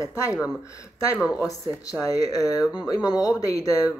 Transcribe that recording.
Taj imam osjećaj. Imamo ovde i da